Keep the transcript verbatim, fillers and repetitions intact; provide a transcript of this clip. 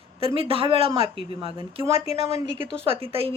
तर मी दहा वेळा माफी बी मागन. किंवा तिनं म्हणली की तू स्वातीताई.